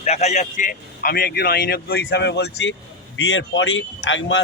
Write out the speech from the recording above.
দেখা যাচ্ছে, আমি একজন আইনজ্ঞ হিসাবে বলছি, বিয়ের পরই এক মাস।